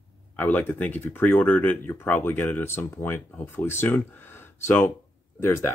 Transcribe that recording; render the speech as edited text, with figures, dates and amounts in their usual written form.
I would like to think if you pre-ordered it, you'll probably get it at some point, hopefully soon. So there's that.